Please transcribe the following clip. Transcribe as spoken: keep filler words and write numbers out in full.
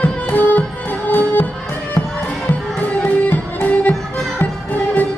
(no speech)